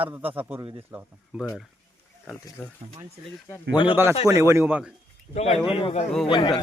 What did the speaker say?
अर्धा तासापूर्वी दिसला होता. बर, चालतंय. वन विभागात कोण आहे? वन विभाग, हो, वन विभाग.